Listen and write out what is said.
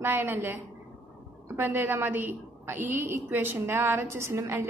9 അല്ലേ? അപ്പോൾ എന്ത് ചെയ്താൽ മതി? ഈ ഇക്വേഷന്റെ RHSലും.